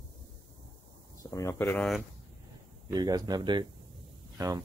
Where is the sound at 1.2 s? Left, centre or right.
Centre.